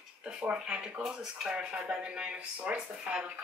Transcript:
The Four of Pentacles is clarified by the Nine of Swords, the Five of